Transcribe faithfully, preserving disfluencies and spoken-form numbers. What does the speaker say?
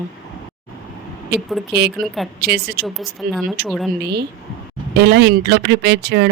ఇప్పుడు కేక్ను కట్ చేసి చూపిస్తున్నాను, చూడండి. ఇలా ఇంట్లో ప్రిపేర్ చేయడం.